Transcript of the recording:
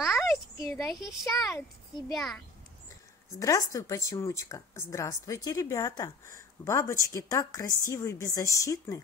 Бабочки защищают себя. Здравствуй, почемучка. Здравствуйте, ребята. Бабочки так красивы и беззащитны.